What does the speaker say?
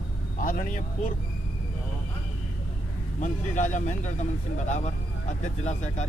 आदरणीय पूर्व मंत्री राजा महेंद्र दमन सिंह भदावर, अध्यक्ष जिला सहकारी।